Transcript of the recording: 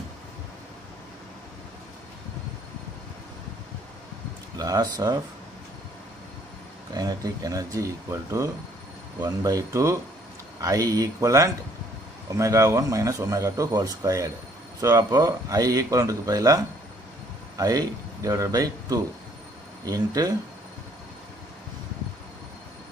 Loss of kinetic energy equal to 1 by 2 I equivalent omega 1 minus omega 2 whole squared. So அப்போ I equivalent பதிலாக I divided by 2 into.